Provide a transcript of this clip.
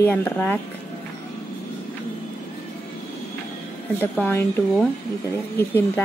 And rack at the point O. If in